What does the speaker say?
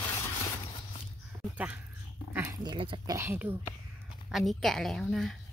จ้ะ อ่ะ เดี๋ยวเราจะแกะให้ดู อันนี้แกะแล้วนะ